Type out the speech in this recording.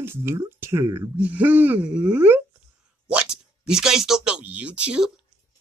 YouTube? What? These guys don't know YouTube?